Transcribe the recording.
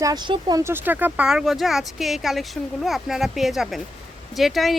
450 টাকা পার গজে আজকে এই কালেকশনগুলো আপনারা পেয়ে যাবেন। যেটাই।